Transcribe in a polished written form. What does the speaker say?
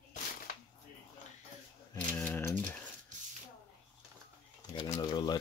And I got another letter.